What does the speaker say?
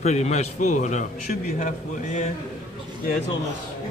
Pretty much full though. Should be halfway, yeah. Yeah, it's almost.